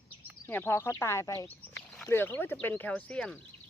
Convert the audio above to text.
เนี่ยพอเขาตายไป เปลือกเขาก็จะเป็นแคลเซียม